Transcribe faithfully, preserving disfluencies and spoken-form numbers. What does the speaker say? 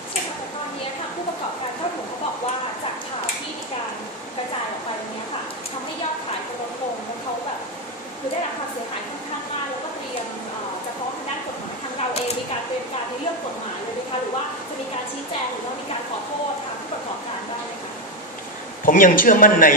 ใช่ค่ะแต่ตอนนี้ทางผู้ประกอบการข้าวถุงเขาบอกว่าจากข่าวที่มีการกระจายออกไปตรงนี้ค่ะทำให้ยอดขายเขาลดลงแล้วเขาแบบคือได้รับความเสียหายค่อนข้างมากแล้วก็เตรียมจะฟ้องทางด้านกฎหมายทางเราเองมีการเตรียมการในเรื่องกฎหมายเลยไหมคะหรือว่าจะมีการชี้แจงหรือว่ามีการขอโทษทางผู้ประกอบการบ้างไหมคะ ผมยังเชื่อมั่นใน